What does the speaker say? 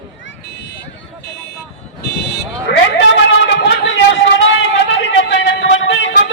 రెండవ రౌండ్ పూర్తి చేసుకున్నాయి. మొదటి జతైనటువంటి.